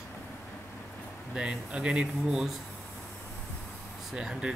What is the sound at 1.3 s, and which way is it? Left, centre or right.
Speech, centre.